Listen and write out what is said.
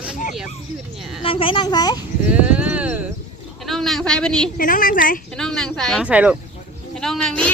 มันเหยียบขึ้นเนี่ย นั่งใส่นั่งใส่ เออให้น้องนางไซปะนี่ ให้น้องนั่งใส่ ให้น้องนางไซ น้องใส่ลูก ให้น้องนางนี่